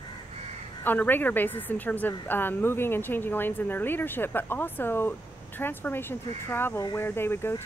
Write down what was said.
on a regular basis in terms of moving and changing lanes in their leadership, but also transformation through travel, where they would go to